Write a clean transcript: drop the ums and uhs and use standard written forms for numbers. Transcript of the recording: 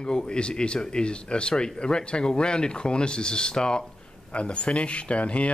A rectangle rounded corners is the start and the finish down here.